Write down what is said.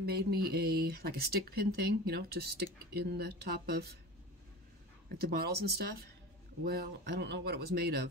Made me a stick pin thing, you know, to stick in the top of like the bottles and stuff. Well, I don't know what it was made of.